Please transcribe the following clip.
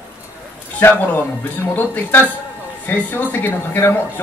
ピシャ五郎も無事戻ってきたし、殺生石のかけらも。